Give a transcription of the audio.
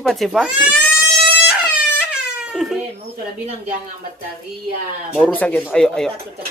Cepat, Siva. Mau sudah bilang jangan bataria. Mau rusak itu. Ayo, ayo.